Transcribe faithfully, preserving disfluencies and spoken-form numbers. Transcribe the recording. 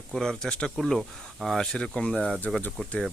করার চেষ্টা করলেও আহ, সেরকম আহ, যোগাযোগ করতে।